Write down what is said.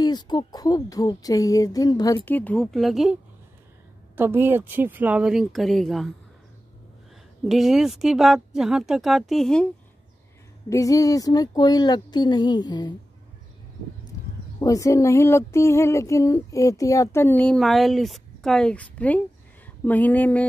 इसको खूब धूप चाहिए, दिन भर की धूप लगे तभी अच्छी फ्लावरिंग करेगा। डिजीज़ की बात जहाँ तक आती है, डिजीज़ इसमें कोई लगती नहीं है, वैसे नहीं लगती है, लेकिन एहतियातन नीम ऑयल इसका एक स्प्रे महीने में।